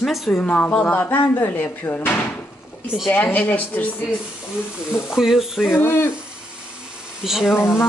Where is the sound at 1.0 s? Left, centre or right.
Left.